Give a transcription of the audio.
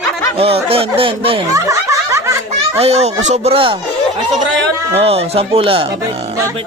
Oh, 10, 10, 10. Ay, oh, sobra. Ay, sobra yun? Oh, 10 lang. Mabait, mabait.